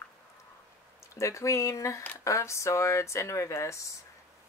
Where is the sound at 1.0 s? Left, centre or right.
Left.